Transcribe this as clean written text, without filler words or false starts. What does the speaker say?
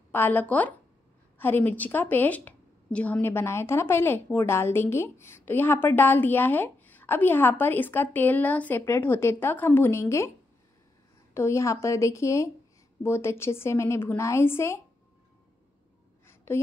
पालक और हरी मिर्ची का पेस्ट जो हमने बनाया था ना पहले, वो डाल देंगे। तो यहाँ पर डाल दिया है। अब यहाँ पर इसका तेल सेपरेट होते तक हम भुनेंगे। तो यहाँ पर देखिए बहुत अच्छे से मैंने भुना है इसे। तो।